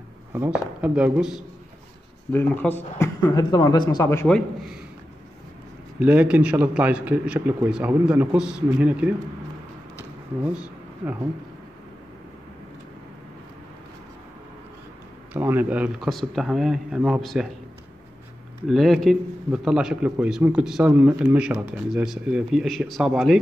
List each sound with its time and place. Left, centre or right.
0.3 s a man's voice: centre
2.3 s speech: centre
5.9 s a man's voice: centre
15.3 s a man's voice: centre
18.7 s a man's voice: centre